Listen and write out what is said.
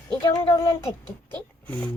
이 정도면 됐겠지?